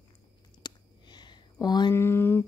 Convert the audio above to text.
1,